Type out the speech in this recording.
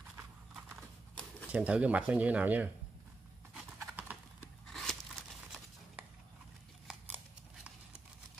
Xem thử cái mạch nó như thế nào nha.